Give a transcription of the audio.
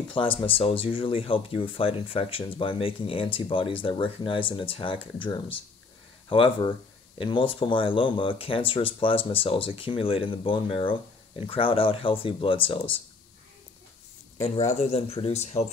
Plasma cells usually help you fight infections by making antibodies that recognize and attack germs. However, in multiple myeloma, cancerous plasma cells accumulate in the bone marrow and crowd out healthy blood cells. And rather than produce